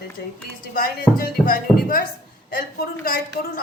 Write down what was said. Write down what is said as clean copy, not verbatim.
চাই। Please divine angel, divine universe, help করুন, guide করুন।